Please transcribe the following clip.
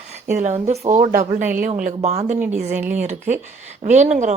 இதில் வந்து 499லேயும் உங்களுக்கு பாந்தினி டிசைன்லேயும் இருக்குது. வேணுங்கிற.